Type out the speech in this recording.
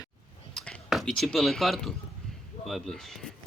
Відчепили карту. Давай ближче.